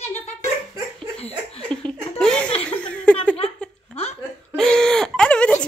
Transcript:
أنا بدأت.